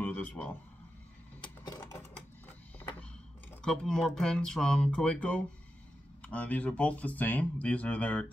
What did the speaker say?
Smooth as well. A couple more pens from Kaweco. These are both the same. These are their